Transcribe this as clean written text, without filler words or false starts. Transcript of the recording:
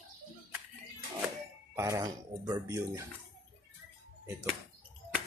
Parang overview niya. Ito.